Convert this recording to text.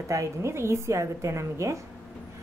ಇದ್ದೀನಿ, ಈಸಿ ಆಗುತ್ತೆ ನಮಗೆ.